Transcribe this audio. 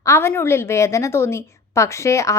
അവനുള്ളിൽ വേദന തോന്നി. പക്ഷേ.